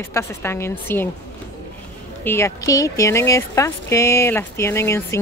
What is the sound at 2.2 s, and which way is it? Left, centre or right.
Speech, centre.